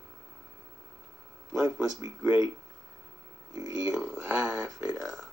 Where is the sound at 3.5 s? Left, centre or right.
Right.